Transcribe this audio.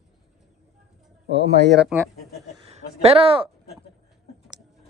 Oo, mahirap nga. Pero,